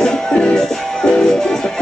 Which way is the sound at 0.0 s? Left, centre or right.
Centre.